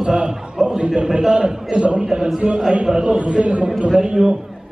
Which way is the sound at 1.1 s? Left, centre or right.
Right.